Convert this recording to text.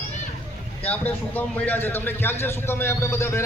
કે આપણે શું કામ મળ્યા છે? તમને ખ્યાલ છે શું કામે આપણે બધા?